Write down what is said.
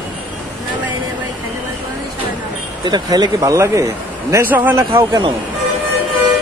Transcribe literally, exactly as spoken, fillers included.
না ভাই, রে ভাই, খাইলে ভাই কোনো নেশা হয় না ভাই। এটা খাইলে কি ভাল লাগে? নেশা হয় না, খাও কেন?